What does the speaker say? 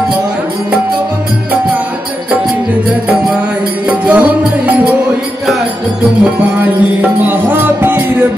पाही, कवन काज कठिन जग माही, जो नहीं होई तात तुम पाही। महावीर।